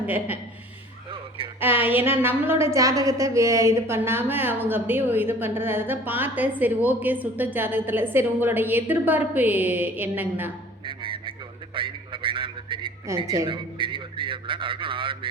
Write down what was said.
Okay. ஏன்னா நம்மளோட ஜாதகத்தை இது பண்ணாமல் அவங்க அப்படியே இது பண்ணுறது, அதுதான் பார்த்தேன். சரி ஓகே, சுத்த ஜாதகத்தில். சரி, உங்களோட எதிர்பார்ப்பு என்னங்கண்ணா? மேம், எனக்கு வந்து பையன் நல்ல பையனா இருந்தா சரி. சரி. பெரிய வசதி அப்படின்னா நானும்.